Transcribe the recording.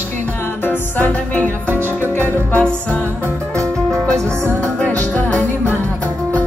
Que nada, sai da minha frente que eu quero passar, pois o samba está animado.